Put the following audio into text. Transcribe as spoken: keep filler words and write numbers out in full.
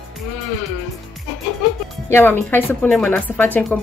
Mm. Ia, mami, hai să punem mâna, să facem.